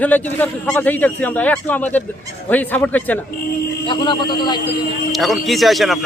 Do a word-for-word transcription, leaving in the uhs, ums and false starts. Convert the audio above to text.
সকাল থেকেই দেখছি আমরা, একটু আমাদের হয়ে সাপোর্ট করছে না। এখন আপাতত দায়িত্ব। এখন কি চাইছেন আপনারা?